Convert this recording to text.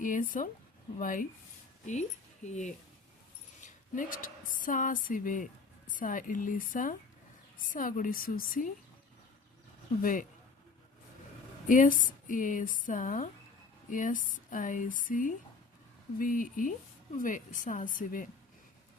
A sound, Y E A. Next ಸಾಸಿವೆ. ಸಾ ಇಲ್ಲಿ ಸ, ಸಾ ಗುಡಿಸು C, way. S A ಸ, SIC VE way, ಸಾಸಿವೆ.